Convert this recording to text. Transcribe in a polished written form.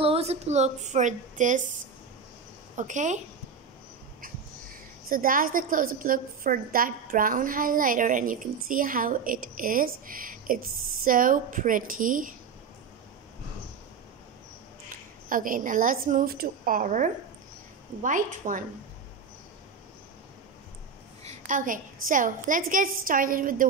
Close-up look for this, okay? So that's the close-up look for that brown highlighter, and you can see how it is. It's so pretty. Okay, now let's move to our white one. Okay, so let's get started with the